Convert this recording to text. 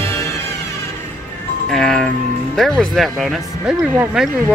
And there was that bonus. Maybe we won't.